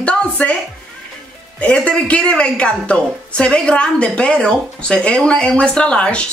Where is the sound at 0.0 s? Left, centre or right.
Centre.